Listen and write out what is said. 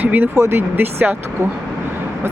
Він входить в десятку.